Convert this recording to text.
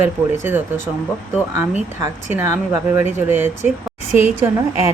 পড়েছে যত সম্ভব। তো আমি থাকছি না, আমি বাপের বাড়ি চলে যাচ্ছি, সেই জন্য।